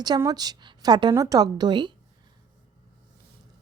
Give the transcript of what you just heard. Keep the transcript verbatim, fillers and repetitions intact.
চামচ ফ্যাটানো টক দই।